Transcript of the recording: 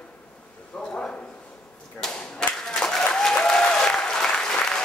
That's all right.